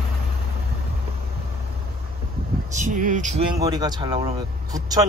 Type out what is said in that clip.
실주행거리가 잘 나오려면